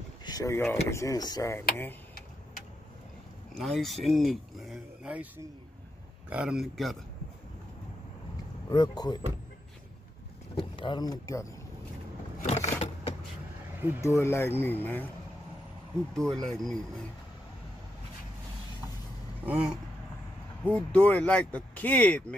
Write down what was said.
Show y'all this inside, man. Nice and neat, man. Nice and neat. Got them together. Real quick. Got them together. Who do it like me, man? Who do it like me, man? Huh? Who do it like the kid, man?